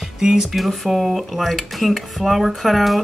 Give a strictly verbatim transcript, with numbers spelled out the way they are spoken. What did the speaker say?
These beautiful like pink flower cutouts.